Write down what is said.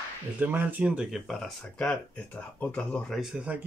El tema es el siguiente, que para sacar estas otras dos raíces de aquí,